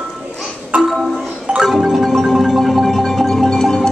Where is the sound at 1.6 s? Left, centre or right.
Centre.